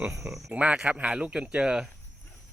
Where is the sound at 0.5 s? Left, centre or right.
Right.